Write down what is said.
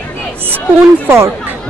Spoon fork.